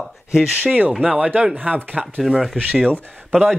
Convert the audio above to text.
His shield. Now, I don't have Captain America's shield, but I